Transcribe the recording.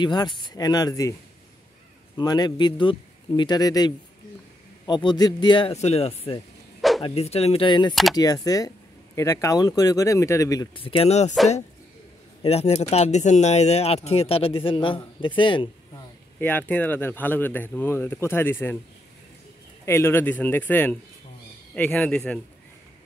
Reverse energy মানে বিদ্যুৎ মিটারের এই অপোজিট দিয়ে চলে যাচ্ছে। আর ডিজিটাল মিটার এনে সিটি আছে, এটা কাউন্ট করে করে মিটারে বিল উঠতেছে। কেন যাচ্ছে? এই যে আপনি একটা তার দিচ্ছেন না, এই যে আর্থিংয়ে তারটা দিচ্ছেন না, দেখছেন? এই আর্থিংয়ে তারটা দেন, ভালো করে দেখেন কোথায় দিছেন। এই লোডে দিছেন, দেখছেন? এইখানে দিছেন।